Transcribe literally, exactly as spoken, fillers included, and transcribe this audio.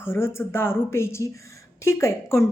खरंच दारू प्यायची ठीक आहे. कं.